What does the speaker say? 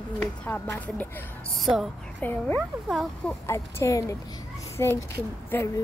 With her birthday. So whoever who attended, thank you very.